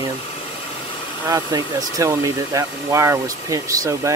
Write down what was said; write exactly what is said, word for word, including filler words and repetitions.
I think that's telling me that that wire was pinched so bad.